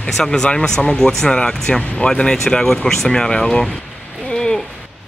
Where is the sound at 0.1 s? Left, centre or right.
Centre.